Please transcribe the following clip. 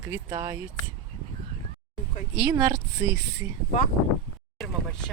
Квітають. І нарциси. Фирма большая.